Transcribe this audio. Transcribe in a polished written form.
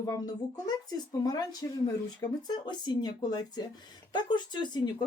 Вам нову колекцію з помаранчевими ручками. Це осіння колекція. Також цю осінню